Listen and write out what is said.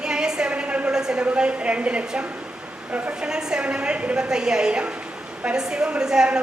ന്യായ സേവനങ്ങൾക്കുള്ള ചെലവുകൾ 2 ലക്ഷം, പ്രൊഫഷണൽ സേവനങ്ങൾ 25,000, പരസ്യവും പ്രചാരണവും.